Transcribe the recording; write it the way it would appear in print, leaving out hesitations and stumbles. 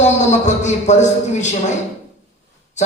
ఉన్న ప్రతి పరిస్థితి విషయమై.